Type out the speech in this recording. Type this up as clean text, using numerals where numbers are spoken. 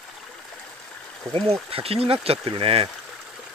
ここも滝になっちゃってるね。